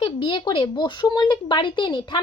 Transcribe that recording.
বিয়ে করে বসু মল্লিক বাড়িতে এনে।